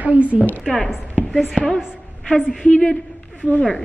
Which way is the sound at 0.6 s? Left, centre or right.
Left.